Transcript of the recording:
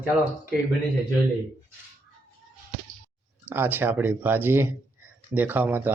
ચાલો, કેવી બની છે જોઈ લઈએ. આ છે આપણી ભાજી. દેખાવમાં તો.